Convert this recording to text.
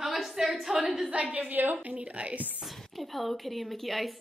How much serotonin does that give you? I need ice. I have Hello Kitty and Mickey ice.